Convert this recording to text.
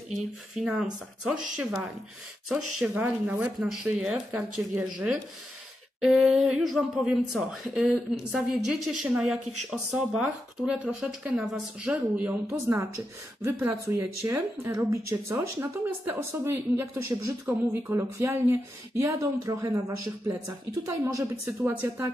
I w finansach. Coś się wali. Coś się wali na łeb, na szyję w karcie wieży. Już Wam powiem co. Zawiedziecie się na jakichś osobach, które troszeczkę na Was żerują, to znaczy Wy pracujecie, robicie coś, natomiast te osoby, jak to się brzydko mówi kolokwialnie, jadą trochę na Waszych plecach. I tutaj może być sytuacja taka,